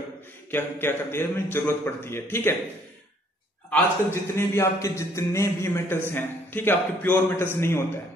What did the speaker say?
क्या क्या करती है, हमें जरूरत पड़ती है, ठीक है। आजकल जितने भी आपके जितने भी मेटल्स हैं, ठीक है, आपके प्योर मेटल्स नहीं होते हैं।